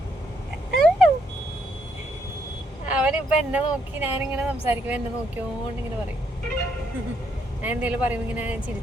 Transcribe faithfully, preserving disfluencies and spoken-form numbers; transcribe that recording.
അവനിപ്പോ എന്നെ നോക്കി, ഞാനിങ്ങനെ സംസാരിക്കുമ്പോ എന്നെ നോക്കിയോണ്ടിങ്ങനെ പറയും. ഞാൻ എന്തെങ്കിലും പറയുമ്പോ ഇങ്ങനെ ചിരി.